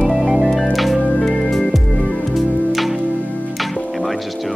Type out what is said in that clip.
Am I just doing